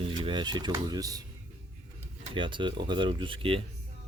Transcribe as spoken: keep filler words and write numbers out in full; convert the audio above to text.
Gördüğünüz gibi her şey çok ucuz. Fiyatı o kadar ucuz ki.